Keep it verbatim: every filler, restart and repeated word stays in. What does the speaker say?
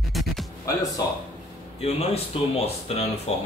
Olha só, eu não estou mostrando o formato.